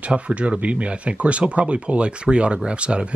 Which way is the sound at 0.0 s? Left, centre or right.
Right.